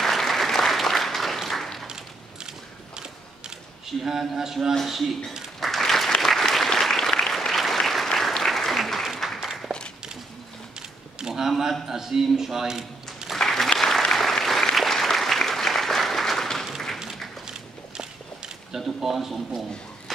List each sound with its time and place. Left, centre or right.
0.0 s applause: centre
3.0 s mechanisms: centre
4.8 s a man's voice: centre
5.6 s applause: centre
9.7 s walk: right
11.1 s a sound: centre
11.4 s a man's voice: centre
13.4 s applause: centre
17.5 s walk: centre
18.9 s a man's voice: centre